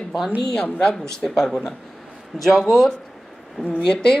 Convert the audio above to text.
বাণী আমরা বুঝতে পারবো না। জগৎ এতে।